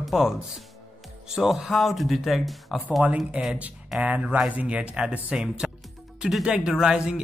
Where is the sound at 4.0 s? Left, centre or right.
Right.